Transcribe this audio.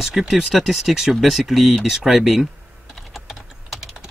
Descriptive statistics, you're basically describing.